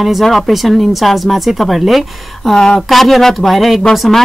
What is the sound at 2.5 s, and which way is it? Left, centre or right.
Speech, centre.